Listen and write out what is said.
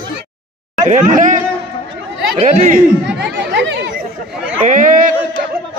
Ready ne? Ready? Ek.